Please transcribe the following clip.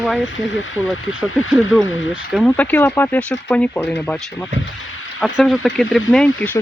Буває сніги кулаки, що ти придумуєш? Ну, такі лопати я ще такого ніколи не бачила. А це вже такі дрібненькі, що.